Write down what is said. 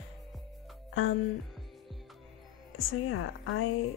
So yeah, I